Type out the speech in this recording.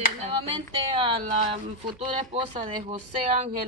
Nuevamente a la futura esposa de José Ángel.